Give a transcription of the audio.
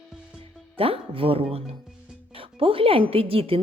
та ворону. Погляньте, діти,